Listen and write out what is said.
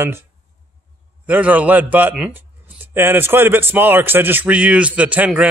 And there's our lead button. And it's quite a bit smaller because I just reused the 10 gram.